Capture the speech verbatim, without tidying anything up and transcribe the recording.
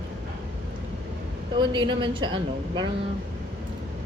So, hindi naman siya ano, parang.